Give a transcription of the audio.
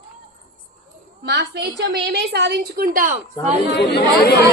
మా స్వేచ్ఛ మేమే సాధించుకుంటాం.